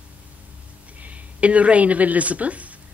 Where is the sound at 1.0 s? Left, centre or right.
Right.